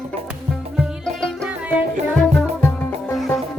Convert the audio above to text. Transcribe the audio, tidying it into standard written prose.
তুই নিলি না একটা।